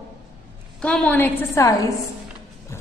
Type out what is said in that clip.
Come on exercise.